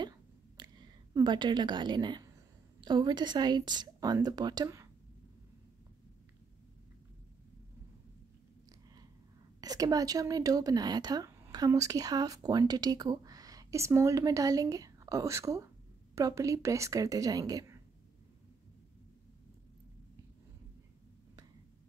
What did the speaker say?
Butter लगा लेना है over the sides, on the bottom. इसके बाद जो हमने डो बनाया था, हम उसकी हाफ क्वांटिटी को इस मोल्ड में डालेंगे और उसको प्रॉपरली प्रेस करते जाएंगे।